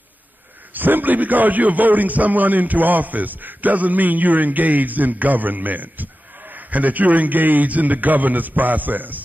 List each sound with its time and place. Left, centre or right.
0.7 s a man's voice: right